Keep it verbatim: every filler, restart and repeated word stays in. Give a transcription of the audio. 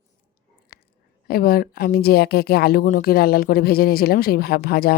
এবার আমি যে একে একে আলুগুলোকে লাল লাল করে ভেজে নিয়েছিলাম, সেই ভাজা।